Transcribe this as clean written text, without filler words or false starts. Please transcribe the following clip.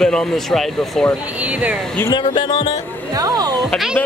Been on this ride before. Me either. You've never been on it? No. Have you been